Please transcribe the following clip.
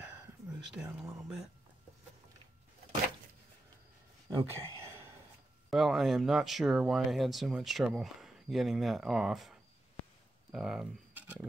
Moves down a little bit. Okay. Well, I am not sure why I had so much trouble getting that off. It